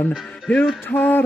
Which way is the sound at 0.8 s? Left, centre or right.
Left.